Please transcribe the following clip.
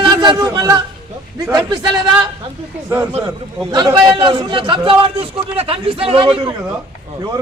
Sir నువ్వు మళ్ళా నీకు కనిపిస్తలేదా? 40 ఏళ్ళ శూన్య కబ్జా వాడు తీసుకుంటుంటే కనిపిస్తలేదా నీకు? కదా ఎవరు?